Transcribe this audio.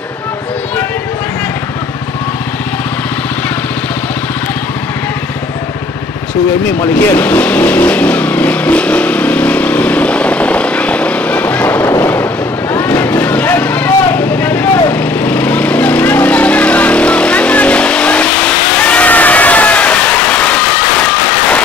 Sube ahí mismo a la izquierda.